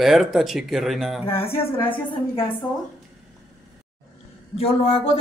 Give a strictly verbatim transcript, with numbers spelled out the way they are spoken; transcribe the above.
Berta, chiquirrina. Gracias, gracias, amigazo. Yo lo hago de